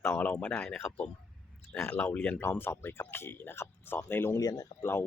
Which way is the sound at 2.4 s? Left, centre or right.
Left.